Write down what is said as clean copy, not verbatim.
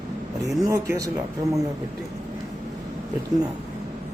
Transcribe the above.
మరి ఎన్నో కేసులు అక్రమంగా పెట్టిన.